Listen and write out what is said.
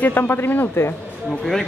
Там по 3 минуты. Ну,